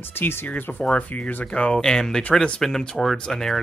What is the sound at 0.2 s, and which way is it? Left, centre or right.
Speech, left.